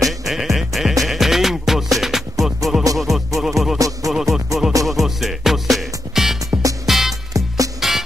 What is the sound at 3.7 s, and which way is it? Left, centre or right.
Music, right.